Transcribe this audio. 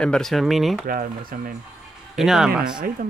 En versión mini. Claro, en versión mini. Y nada más. Ahí también.